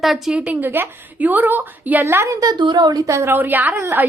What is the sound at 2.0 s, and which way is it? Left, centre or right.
Speech, right.